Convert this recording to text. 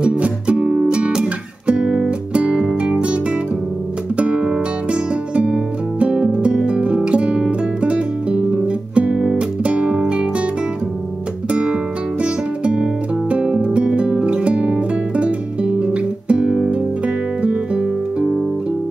(no speech)